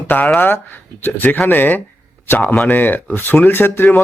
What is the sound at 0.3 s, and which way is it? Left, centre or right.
A man's voice, left.